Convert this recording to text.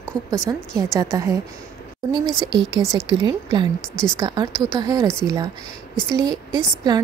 खूब पसंद किया जाता है। उन्हीं में से एक है सेक्युलेंट प्लांट, जिसका अर्थ होता है रसीला। इसलिए इस प्लांट।